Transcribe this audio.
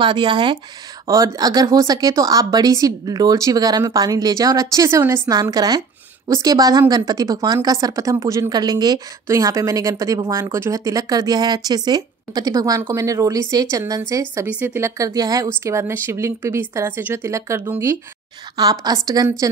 दिया है। और अगर हो सके तो आप बड़ी सी डोलची वगैरह में पानी ले जाएं और अच्छे से उन्हें स्नान कराएं। उसके बाद हम गणपति भगवान का सर्वप्रथम पूजन कर लेंगे। तो यहाँ पे मैंने गणपति भगवान को जो है तिलक कर दिया है अच्छे से। गणपति भगवान को मैंने रोली से, चंदन से, सभी से तिलक कर दिया है। उसके बाद मैं शिवलिंग पे भी इस तरह से जो है तिलक कर दूंगी। आप अष्टगंध।